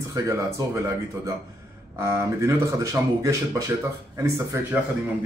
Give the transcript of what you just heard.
צריך רגע לעצור ולהגיד תודה. המדיניות החדשה מורגשת בשטח, אין לי ספק שיחד עם המדיניות